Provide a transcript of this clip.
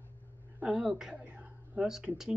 Okay, let's continue.